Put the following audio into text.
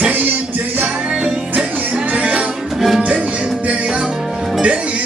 Day in, day out, day in, day out, day in, day out, day in.